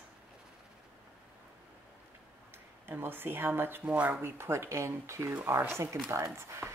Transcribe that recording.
And we'll see how much more we put into our sinking funds.